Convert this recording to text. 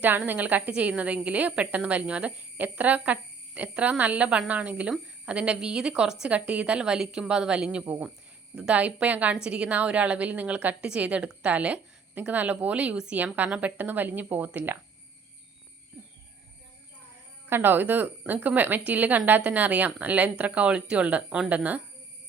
ആണ് നിങ്ങൾ കട്ട് ചെയ്യുന്നതെങ്കിൽ പെട്ടെന്ന് വലിഞ്ഞു. അത് എത്ര നല്ല ബണ്ണാണെങ്കിലും അതിന്റെ വീതി കുറച്ച് കട്ട് ചെയ്താൽ വലിക്കുമ്പോൾ അത് വലിഞ്ഞു പോകും. ഇതാ ഇപ്പോൾ ഞാൻ കാണിച്ചിരിക്കുന്ന ആ ഒരു അളവിൽ നിങ്ങൾ കട്ട് ചെയ്തെടുത്താൽ നിങ്ങൾക്ക് നല്ലപോലെ യൂസ് ചെയ്യാം. കാരണം പെട്ടെന്ന് വലിഞ്ഞു പോകത്തില്ല. കണ്ടോ, ഇത് നിങ്ങൾക്ക് മെറ്റീരിയൽ കണ്ടാൽ തന്നെ അറിയാം നല്ല എത്ര ക്വാളിറ്റി ഉണ്ടെന്ന്.